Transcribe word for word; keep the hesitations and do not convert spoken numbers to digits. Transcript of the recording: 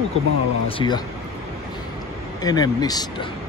Ulkomaalaisia enemmistö.